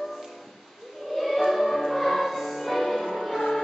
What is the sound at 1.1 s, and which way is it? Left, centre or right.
Music, centre.